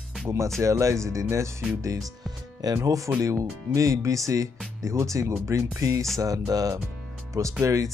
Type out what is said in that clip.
go materialize in the next few days, and hopefully may be say the whole thing will bring peace and prosperity.